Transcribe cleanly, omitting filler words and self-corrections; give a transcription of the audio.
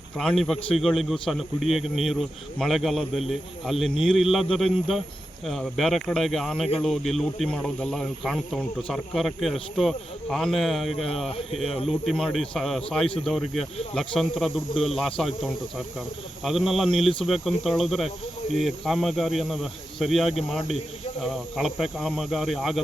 ಪ್ರಾಣಿ ಪಕ್ಷಿಗಳಿಗೂ ಸಹ ಕುಡಿಯೋಕೆ ನೀರು ಮಳೆಗಾಲದಲ್ಲಿ ಅಲ್ಲಿ ನೀರಿಲ್ಲದರಿಂದ ಬೇರೆ ಕಡೆಗೆ ಆನೆಗಳು ಹೋಗಿ ಲೂಟಿ ಮಾಡೋದೆಲ್ಲ ಕಾಣ್ತಾ ಉಂಟು. ಸರ್ಕಾರಕ್ಕೆ ಎಷ್ಟೋ ಆನೆ ಲೂಟಿ ಮಾಡಿ ಸಾಯಿಸಿದವರಿಗೆ ಲಕ್ಷಾಂತರ ದುಡ್ಡು ಲಾಸ್ ಆಗ್ತಾ ಉಂಟು ಸರ್ಕಾರ. ಅದನ್ನೆಲ್ಲ ನಿಲ್ಲಿಸಬೇಕಂತ ಹೇಳಿದ್ರೆ ಈ ಕಾಮಗಾರಿಯನ್ನು ಸರಿಯಾಗಿ ಮಾಡಿ, ಕಳಪೆ ಕಾಮಗಾರಿ ಆಗ.